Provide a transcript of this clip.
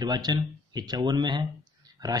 निर्वाचन ये 54 में है।